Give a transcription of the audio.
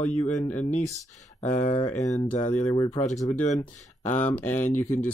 You and Nice, and the other weird projects I've been doing. And you can just